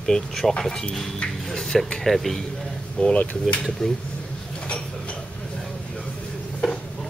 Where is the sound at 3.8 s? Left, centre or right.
Left.